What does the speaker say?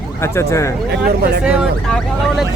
আচ্ছা আচ্ছা, হ্যাঁ।